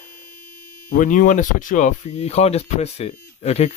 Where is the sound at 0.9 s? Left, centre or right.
Left.